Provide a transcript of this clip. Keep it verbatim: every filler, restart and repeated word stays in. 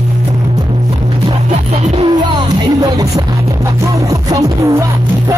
Kosong dua Indonesia. Kosong dua.